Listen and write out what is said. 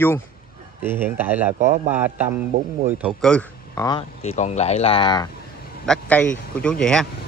Vuông. Thì hiện tại là có 340 thổ cư. Đó, thì còn lại là đất cây cô chú chị ha.